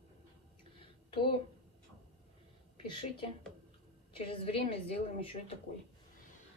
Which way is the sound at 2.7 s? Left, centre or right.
Centre.